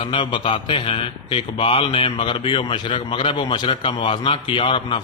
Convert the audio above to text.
बताते हैं कि इकबाल ने मगरब व मशरक का मुवाज़ना किया और अपना।